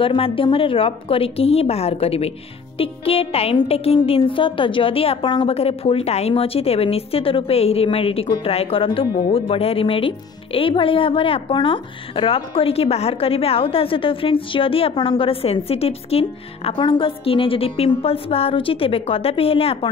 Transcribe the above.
ମାଧ୍ୟମରେ ରବ୍ କରିକି ହିଁ ବାହାର କରିବେ। ଟିକେ ଟାଇମ୍ ଟେକିଂ ଜିନିଷ, ତ ଯଦି ଆପଣଙ୍କ ପାଖରେ ଫୁଲ୍ ଟାଇମ୍ ଅଛି, ତେବେ ନିଶ୍ଚିତ ରୂପେ ଏହି ରେମେଡ଼ିଟିକୁ ଟ୍ରାଏ କରନ୍ତୁ। ବହୁତ ବଢ଼ିଆ ରେମେଡ଼ି। ଏଇଭଳି ଭାବରେ ଆପଣ ରବ୍ କରିକି ବାହାର କରିବେ। ଆଉ ତା ସହିତ ଫ୍ରେଣ୍ଡସ୍, ଯଦି ଆପଣଙ୍କର ସେନ୍ସିଟିଭ୍ ସ୍କିନ୍, ଆପଣଙ୍କ ସ୍କିନ୍ରେ ଯଦି ପିମ୍ପଲ୍ସ ବାହାରୁଛି, ତେବେ କଦାପି ହେଲେ ଆପଣ।